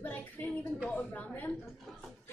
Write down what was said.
But I couldn't even go around them.